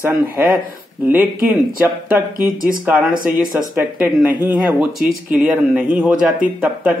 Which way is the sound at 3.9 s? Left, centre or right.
Right.